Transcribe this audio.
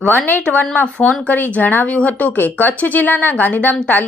181માં phone કરી જણાવ્યું હતું કે કચ્છ જિલ્લાના ગાંધીધામ તાલુકા.